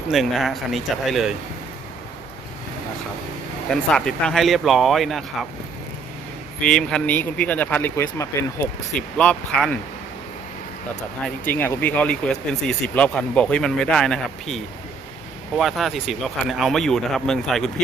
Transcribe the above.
หนึ่งนะฮะคันนี้จัดให้เลย นะครับกันศาสตร์ติดตั้งให้เรียบร้อยนะครับ ฟิล์มคันนี้คุณพี่กัญจพัฒน์ request มาเป็น 60 รอบคัน เราจัดให้จริงๆอ่ะคุณพี่เขา request เป็น 40 รอบคันบอกเฮ้ยมันไม่ได้นะครับพี่ เพราะว่าถ้า 40 รอบคันเนี่ยเอาไม่อยู่นะครับ เมืองไทยคุณพี่